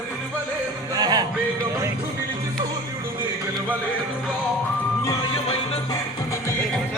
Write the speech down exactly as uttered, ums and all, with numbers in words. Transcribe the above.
నిలువలేదుగా. మేఘమంటూ నిలిచి సూర్యుడు గెలవలేదుగా. న్యాయమైన తీర్పును.